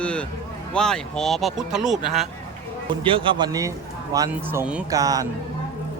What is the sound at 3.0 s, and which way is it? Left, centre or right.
A man's voice, centre.